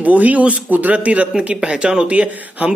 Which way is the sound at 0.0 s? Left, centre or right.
Right.